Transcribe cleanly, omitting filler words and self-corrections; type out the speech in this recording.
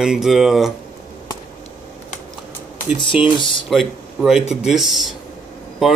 And it seems like right at this part.